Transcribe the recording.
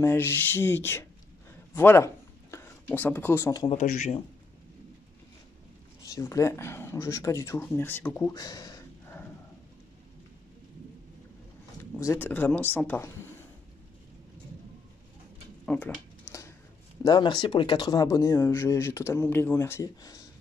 Magique. Voilà. Bon, c'est à peu près au centre, on va pas juger. Hein. S'il vous plaît, on juge pas du tout. Merci beaucoup. Vous êtes vraiment sympa. Hop là. D'ailleurs, merci pour les 80 abonnés. J'ai totalement oublié de vous remercier.